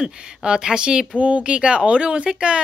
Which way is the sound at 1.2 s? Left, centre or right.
Right.